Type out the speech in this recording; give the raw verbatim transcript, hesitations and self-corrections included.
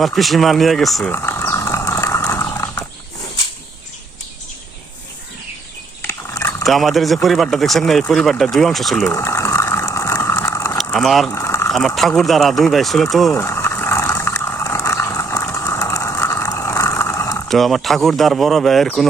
আমার পিসিমা নিয়ে গেছে। তো আমাদের যে পরিবারটা দেখছেন না, এই পরিবারটা দুই অংশ ছিল। আমার আমার ঠাকুর দ্বারা দুই ভাই ছিল। তো তো আমার ঠাকুরদার বড় ভাইয়ের কোনো।